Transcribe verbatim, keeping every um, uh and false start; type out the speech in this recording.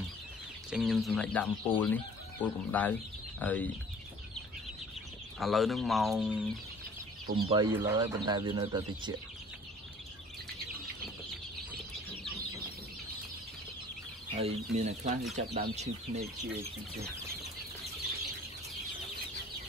អញ្ចឹងខ្ញុំសម្រេចដាក់អំពូលនេះអំពូលកម្ដៅហើយឥឡូវហ្នឹងម៉ោងប្រាំបីឥឡូវហើយប៉ុន្តែវានៅតែត្រជាក់ហើយមានអ្នកខ្លះវាចាប់ដើមឈឺភ្នែកជាជាង។